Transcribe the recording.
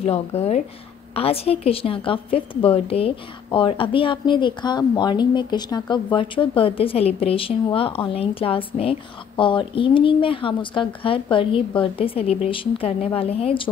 Vlogger. आज है कृष्णा का 5th birthday और अभी आपने देखा मॉर्निंग में कृष्णा का virtual birthday celebration हुआ ऑनलाइन क्लास में और इवनिंग में हम उसका घर पर ही बर्थडे सेलिब्रेशन करने वाले हैं। जो।